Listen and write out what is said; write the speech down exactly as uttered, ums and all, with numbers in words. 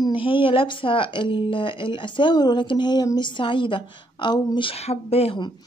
ان هي لابسة الأساور ولكن هي مش سعيدة أو مش حباهم.